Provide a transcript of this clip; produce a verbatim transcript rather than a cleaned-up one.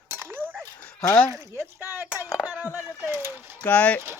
एवढं? हा. अरे हेच काय काही करावं लागत आहे. काय?